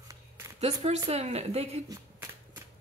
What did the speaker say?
This person, they could